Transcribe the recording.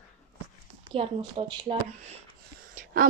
Chiar nu știu ochelari. Am.